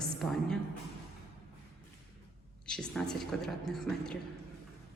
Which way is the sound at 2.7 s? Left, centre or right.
Centre.